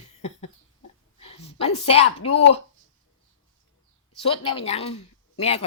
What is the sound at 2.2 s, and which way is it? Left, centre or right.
Speech, centre.